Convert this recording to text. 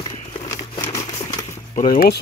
But I also